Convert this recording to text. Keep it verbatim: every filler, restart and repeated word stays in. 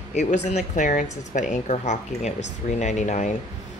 It was in the clearance. It's by Anchor Hocking. It was three ninety-nine.